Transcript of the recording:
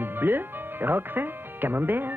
Bleu, Roquefort, Camembert.